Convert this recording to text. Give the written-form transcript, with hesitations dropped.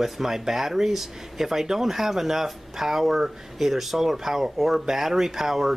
With my batteries, if I don't have enough power, either solar power or battery power.